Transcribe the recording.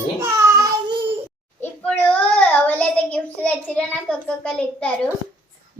ఇప్పుడు ఎవరైతే గిఫ్ట్స్ తెచ్చిరో నాకు ఒక్కొక్కరు ఇస్తారు.